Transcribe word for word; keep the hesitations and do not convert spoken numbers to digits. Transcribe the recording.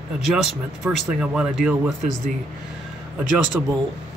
Adjustment. First thing I want to deal with is the adjustable.